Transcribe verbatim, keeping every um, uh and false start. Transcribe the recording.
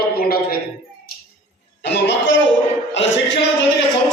ತಗೊಂಡ ಅಂತ ಹೇಳ್ತೀವಿ. ನಮ್ಮ ಮಕ್ಕಳು ಅಲ್ಲ ಶಿಕ್ಷಣದ ಜೊತೆಗೆ.